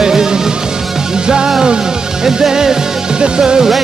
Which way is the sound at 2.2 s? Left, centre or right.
Centre.